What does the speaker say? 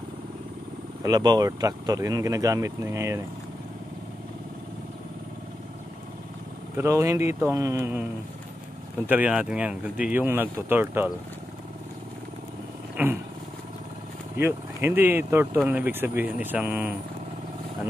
Kalabaw or tractor, yun ang ginagamit niya ngayon eh. Pero hindi ito ang punteriya natin ngayon, kundi yung nagto-turtle. Hindi turtle na ibig sabihin isang